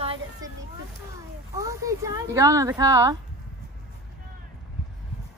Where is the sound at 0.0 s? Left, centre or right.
Centre.